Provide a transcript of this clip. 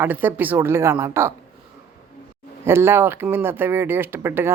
അടുത്ത എപ്പിസോഡിൽ കാണാം കേട്ടോ. എല്ലാവർക്കും ഇന്നത്തെ വീഡിയോ ഇഷ്ടപ്പെട്ട്.